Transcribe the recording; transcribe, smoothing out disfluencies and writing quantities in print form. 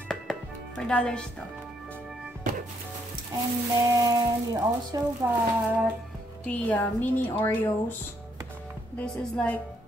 $4 to. And then we also got the mini Oreos. This is like